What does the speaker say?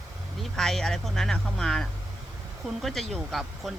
ลี้ภัยอะไรพวกนั้นน่ะเข้ามาน่ะ คุณก็จะอยู่กับคน